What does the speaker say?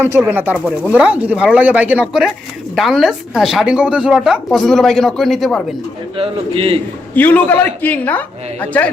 চলবে না। তারপরে বন্ধুরা যদি ভালো লাগে বাইকে নক করে ডানলেস শার্টিং কবুতর জোড়াটা পছন্দ হলে বাইকে নক করে নিতে পারবেন। এটা হলো king. Yellow colour king না? আচ্ছা।